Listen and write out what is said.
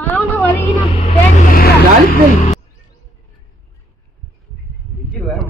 Jalip.